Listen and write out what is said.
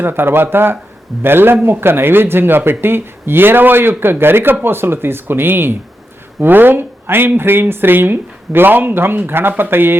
తర్వాత బెల్లం ముక్క నైవేద్యంగా పెట్టి 21 గరిక పూసలు తీసుకుని ఓం ఐం హ్రీం శ్రీం గ్లౌం ఘం గణపతయే.